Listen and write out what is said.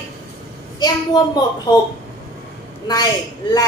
Em mua một hộp này là.